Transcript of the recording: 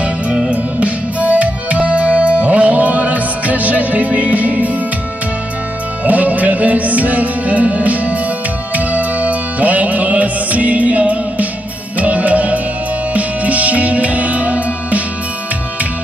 О, разкажете ми, откъде взехте толкова синя, добра тишина.